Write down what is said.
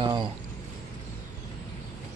No.